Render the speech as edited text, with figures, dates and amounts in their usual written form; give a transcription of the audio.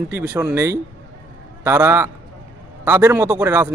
ইন্টিভিশন নেই, তারা তাদের মতো করে রাজনীতি।